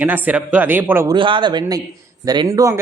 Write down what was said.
சிறப்பு. அதே போல் உருகாத வெண்ணெய், இந்த ரெண்டும் அங்கே.